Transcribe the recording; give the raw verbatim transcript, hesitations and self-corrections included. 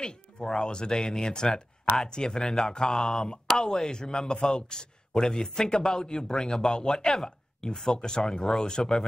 Four hours a day on the internet at T F N N dot com. Always remember, folks, whatever you think about, you bring about. Whatever you focus on grows. Hope everyone.